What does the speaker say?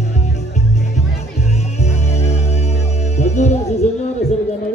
Señoras y señores, el ganador.